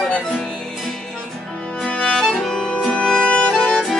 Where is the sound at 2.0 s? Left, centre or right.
Centre.